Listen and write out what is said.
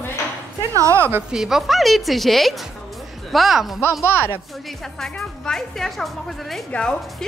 Você não, meu filho, vou falir desse jeito. Vamos, vamos embora. Então, gente, a saga vai ser achar alguma coisa legal.